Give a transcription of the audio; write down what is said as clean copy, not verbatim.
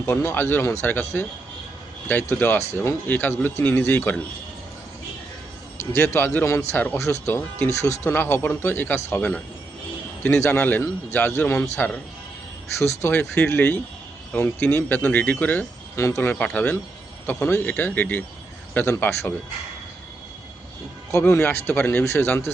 সম্পন্ন আজিজুর রহমান স্যারের কাছে দায়িত্ব দেওয়া আছে এবং এই কাজগুলো তিনি নিজেই করেন। যেহেতু আজিজুর রহমান স্যার অসুস্থ, তিনি সুস্থ না হওয়া পর্যন্ত এই কাজ হবে না। তিনি জানালেন যে আজিজুর রহমান স্যার সুস্থ হয়ে ফিরলেই এবং তিনি বেতন রেডি করে মন্ত্রণালয়ে পাঠাবেন, তখনই এটা রেডি বেতন পাস হবে। কবে উনি আসতে পারেন এ বিষয়ে জানতে।